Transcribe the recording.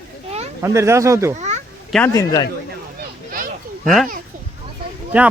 અંદર જાશો તું? ક્યાંથી જાય? હે, ક્યાં?